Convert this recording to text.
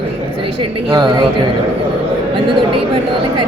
സുരേഷ് ഏട്ടന്റെ ഹീറോയിനായിട്ടാണ് തുടങ്ങുന്നത്. അന്ന് തൊട്ട് ഈ പറഞ്ഞ പോലെ.